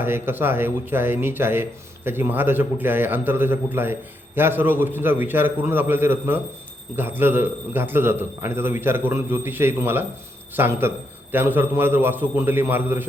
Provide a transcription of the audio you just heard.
आहे, कसा आहे, उच्च आहे, नीच आहे, त्याची महादशा कुठली आहे, अंतर्दशा कुठला आहे, ह्या सर्व गोष्टींचा विचार करूनच आपल्याला ते रत्न घातलं जातं आणि त्याचा विचार करून ज्योतिषही तुम्हाला सांगतात. त्यानुसार तुम्हाला जर वास्तुकुंडली मार्गदर्शन.